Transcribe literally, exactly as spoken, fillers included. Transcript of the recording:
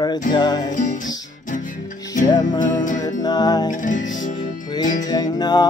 Paradise, share moonlit nights, breathing.